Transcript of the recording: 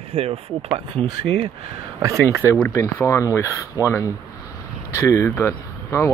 There are 4 platforms here. I think they would have been fine with 1 and 2, but oh